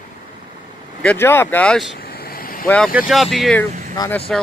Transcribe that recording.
Good job, guys. Well, good job to you. Not necessarily.